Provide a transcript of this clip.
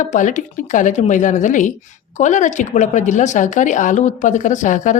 Polytechnic college ಮೈದಾನದಲ್ಲಿ ಕೋಲಾರ ಚಿಕ್ಕಬಳ್ಳಾಪುರ ಜಿಲ್ಲಾ ಸಹಕಾರಿ ಹಾಲು ಉತ್ಪಾದಕರ ಸಹಕಾರ.